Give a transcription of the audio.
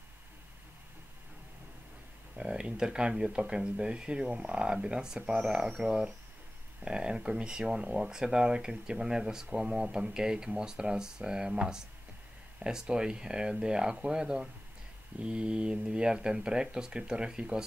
Intercambio tokens de Ethereum a Binance para ahorrar en comisión o acceder a criptomonedas como Pancake muestras más. Estoy de acuerdo. Invierte en proyectos criptográficos.